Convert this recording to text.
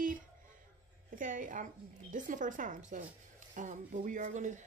Okay, this is my first time, so but we are going to